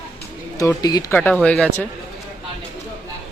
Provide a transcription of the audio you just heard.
তো টিকিট কাটা হয়ে গেছে।